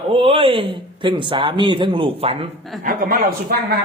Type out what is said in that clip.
โอ้ยถึงสามีถึงลูกฝันเอาก็มาเราสุฟังนะ